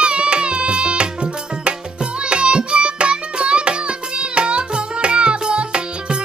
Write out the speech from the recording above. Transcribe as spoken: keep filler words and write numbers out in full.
ফুলে যখন মধু ছিল ভোমরা বসি।